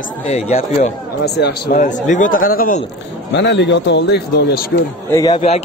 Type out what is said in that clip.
Ey, gap yo'q. Hammasi yaxshi. Льгота qanaqa bo'ldi? Mana льгота oldik, Xudoga shukr. Ey, gap yo'q.